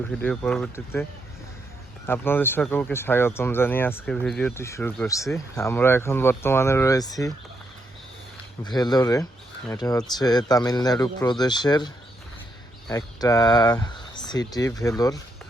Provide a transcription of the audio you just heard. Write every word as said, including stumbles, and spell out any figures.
Video পরবর্তীতে আপনাদের সকলকে স্বাগতম জানিয়ে আজকে ভিডিওটি শুরু করছি। আমরা এখন বর্তমানে রয়েছি ভেলোরে। এটা হচ্ছে তামিলনাড়ু প্রদেশের একটা সিটি ভেলোর।